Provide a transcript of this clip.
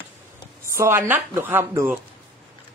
Xoa nách được không? Được.